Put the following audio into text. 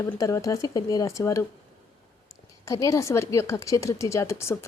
తర్వాత రాశి కన్యారాశి వారు. కన్యారాశి వారికి యొక్క అక్షయ తృతీయ జాతక.